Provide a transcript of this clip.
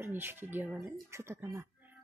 Сырнички делали. Ну, что так она.